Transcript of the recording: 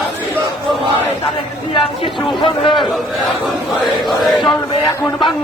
তারেক জিয়ার কিছু হলে চলবে এখন।